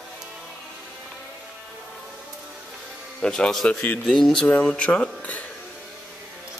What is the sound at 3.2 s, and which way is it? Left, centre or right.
Speech, centre.